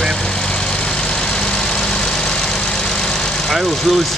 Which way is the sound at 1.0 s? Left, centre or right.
Centre.